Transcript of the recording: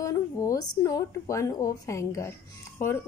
Was not one of anger. और।